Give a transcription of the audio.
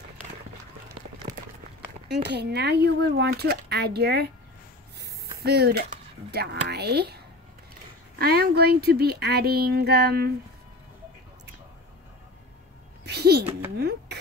Okay, now you would want to add your food dye. I am going to be adding pink.